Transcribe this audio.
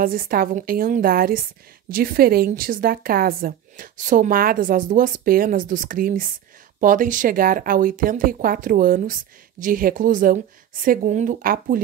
Estavam em andares diferentes da casa. Somadas as duas penas dos crimes, podem chegar a 84 anos de reclusão, segundo a polícia.